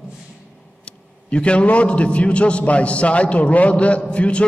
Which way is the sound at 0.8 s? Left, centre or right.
Left.